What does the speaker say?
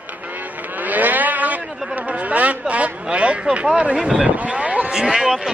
Ég er náttúrulega bara að fara að standa þarna, láta þá fara hina leiðina. Ingó alltaf.